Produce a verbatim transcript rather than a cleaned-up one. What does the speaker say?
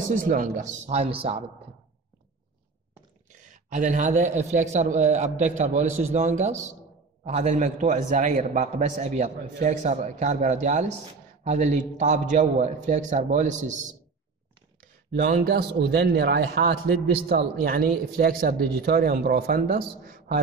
Longus. هاي مساعدتها. إذا هذا flexor abductor pollicis longus، هذا المقطوع الصغير باقي بس أبيض flexor carpi radialis، هذا اللي طاب جوا flexor pollicis longus، وذني رايحات لل distal يعني flexor digitorum profundus.